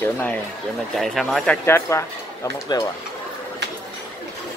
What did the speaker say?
Kiểu này chạy sao nó chắc chết quá, đâu mất tiêu à.